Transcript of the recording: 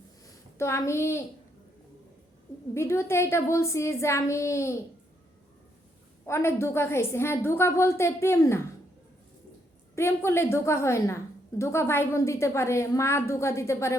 তো আমি ভিডিওতে এটা বলছি যে আমি অনেক ধোকা খাইছি। হ্যাঁ, ধোকা বলতে প্রেম না, প্রেম করলে ধোকা হয় না। ধোকা ভাই বোন দিতে পারে, মা ধোকা দিতে পারে।